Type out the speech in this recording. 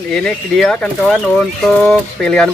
Ini dia kan kawan untuk pilihan.